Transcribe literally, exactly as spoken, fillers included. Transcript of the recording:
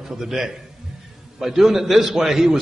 For the day. By doing it this way, he was